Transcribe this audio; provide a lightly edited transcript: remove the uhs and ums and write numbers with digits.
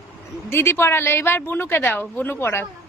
দিদি পড়ালো, এবার বুনুকে দাও, বুনু পড়াক।